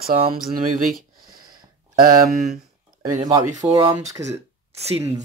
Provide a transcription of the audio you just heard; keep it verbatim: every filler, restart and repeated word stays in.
arms in the movie. Um, I mean, it might be four arms, 'cause it's seen